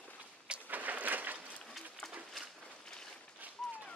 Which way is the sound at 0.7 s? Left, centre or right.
Right.